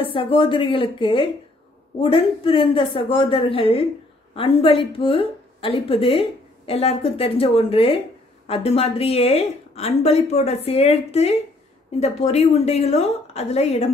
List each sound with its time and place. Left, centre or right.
0.0 s a woman's voice: left